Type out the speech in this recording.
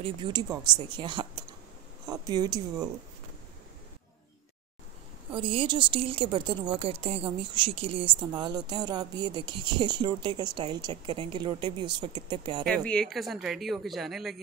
और ये beauty box देखिए आप, how beautiful. और ये जो स्टील के बर्तन हुआ करते हैं, गमी खुशी के लिए इस्तेमाल होते हैं। और आप ये देखें कि लोटे का स्टाइल चेक करें कि लोटे भी उस वक्त कितने प्यारे। अभी एक कज़न रेडी होके जाने लगे।